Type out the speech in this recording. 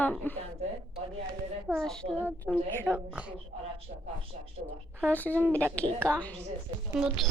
Gerçekten de bariyerlere Başladım çok. Bir araçla karşılaştılar. Sizin bir dakika. Mucize. Bu.